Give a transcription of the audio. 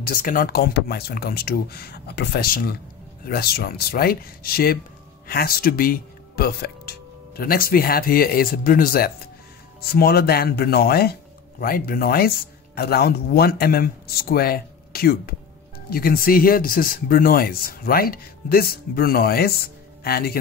Just cannot compromise when it comes to professional restaurants, right? Shape has to be perfect. So next we have here is brunoise, smaller than brunoise, right? Brunoise, around 1 mm square cube. You can see here, this is brunoise, right? This brunoise, and you can